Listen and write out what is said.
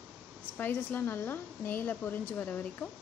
ஸ்பைசஸ்லாம் நல்லா நெய்யில் பொரிஞ்சு வர வரைக்கும்.